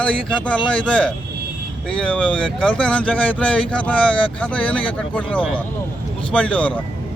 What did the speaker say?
ಈ ಖಾತಾ ಅಲ್ಲ ಇದೆ. ಈ ಕಳ್ತನ ಜಾಗ ಇದ್ರೆ ಈ ಖಾತಾ ಏನಕ್ಕೆ ಕಟ್ಕೊಟ್ರು ಅವರು ಮುನ್ಸಿಪಾಲ್ಟಿ ಅವರು?